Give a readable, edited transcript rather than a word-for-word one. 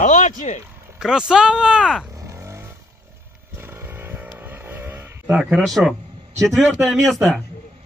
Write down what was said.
Молодчик! Красава! Так, хорошо. Четвертое место.